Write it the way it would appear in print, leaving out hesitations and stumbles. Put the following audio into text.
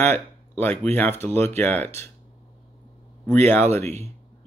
Like, we have to look at reality.